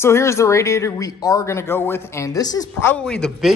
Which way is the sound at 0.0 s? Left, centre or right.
Centre.